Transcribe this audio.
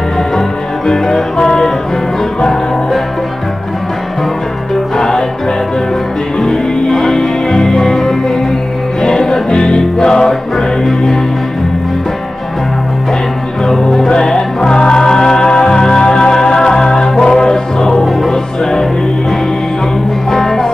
Never, never die. I'd rather believe in a deep dark grave and to know that my poor soul was saved.